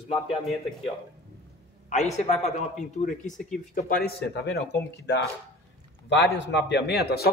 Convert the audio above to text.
Os mapeamentos aqui, ó. Aí você vai fazer uma pintura aqui, isso aqui fica aparecendo, tá vendo? Como que dá vários mapeamentos? É só.